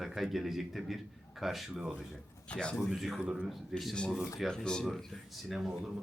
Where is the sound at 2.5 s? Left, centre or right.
Centre.